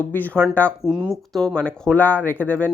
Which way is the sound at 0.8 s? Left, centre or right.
Centre.